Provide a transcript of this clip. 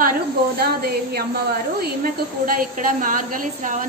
గోదాదేవి అమ్మవారు. ఈమెకు కూడా ఇక్కడ మార్గళి శ్రావణ.